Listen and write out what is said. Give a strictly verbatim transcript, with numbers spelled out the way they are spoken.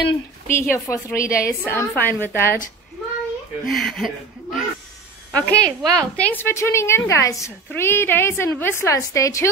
Be here for three days. I'm fine with that. Good, good. Okay, well, thanks for tuning in, guys. Three days in Whistler. Stay tuned.